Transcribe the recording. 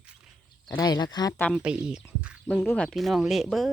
ก็ได้ราคาต่ำไปอีก เบิ่งดูค่ะพี่น้องเละเบิ